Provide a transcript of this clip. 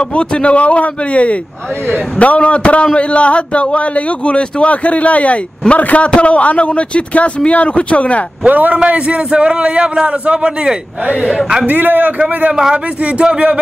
Putinna waa u hambaliyeeyey. Donald Trumpna ilaa hadda waa layga guulaysto, waa kari laayahay. Markaa talow annaguna jidkaas miyaanu ku joognaa? Warwar ma haysiin, sawirro la yaab laha la soo bandhigay. Cabdiiley oo ka mid ah maxaabiista Itoobiya.